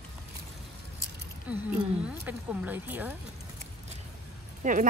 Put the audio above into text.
เป็นกลุ่มเลยพี่เอ้ย เดี๋ยว